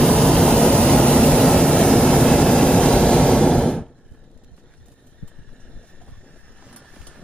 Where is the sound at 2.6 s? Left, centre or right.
Left.